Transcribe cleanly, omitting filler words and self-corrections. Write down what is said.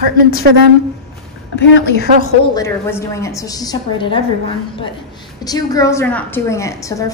Apartments for them. Apparently her whole litter was doing it, so she separated everyone, but the two girls are not doing it, so they're